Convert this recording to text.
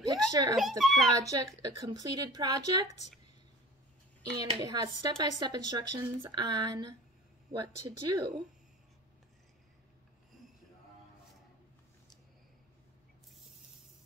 Picture of the project, a completed project, and it has step-by-step instructions on what to do.